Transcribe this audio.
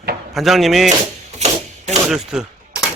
반장님이 행거 조이스트.